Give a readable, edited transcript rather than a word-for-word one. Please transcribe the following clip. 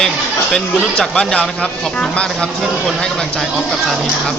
เป็นมนุษย์จากบ้านดาวนะครับ ขอบคุณมากนะครับที่ทุกคนให้กำลังใจออฟกับซานีนะครับ